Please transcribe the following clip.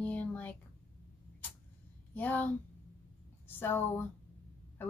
Like, yeah. So I